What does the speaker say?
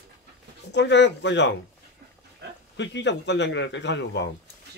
국간장이야, 국간장. 그 진짜 국간장이라니까 이거 가져봐.